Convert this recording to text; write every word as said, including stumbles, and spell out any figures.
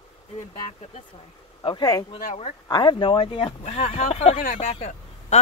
And then back up this way. Okay. Will that work? I have no idea. How, how far can I back up?